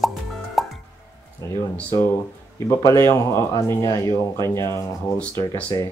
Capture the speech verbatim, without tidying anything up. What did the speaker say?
Ayun. So, iba pala yung uh, ano niya, yung kanyang holster kasi.